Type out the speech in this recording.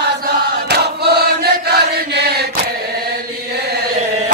दफन करने के लिए।